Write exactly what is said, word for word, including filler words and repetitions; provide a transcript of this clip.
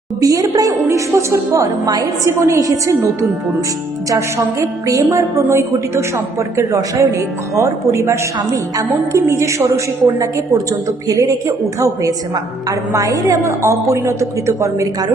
বিয়ের প্রায় উনিশ বছর পর মায়ের জীবনে এসেছে নতুন পুরুষ, যার সঙ্গে প্রেম আর প্রণয় ঘটিত সম্পর্কের রসায়নে ঘর, পরিবার, স্বামী, এমনকি নিজের ষোড়শী কন্যাকে পর্যন্ত ফেলে রেখে উধাও হয়েছে মা। আর মায়ের এমন অপরিণত কৃতকর্মের কারণে।